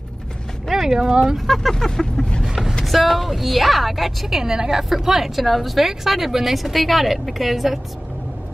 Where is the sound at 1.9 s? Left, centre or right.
Centre.